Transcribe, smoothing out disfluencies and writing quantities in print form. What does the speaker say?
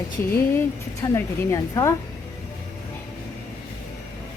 같이 추천을 드리면서.